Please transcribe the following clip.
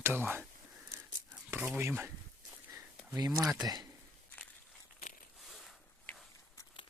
Пробуємо виймати.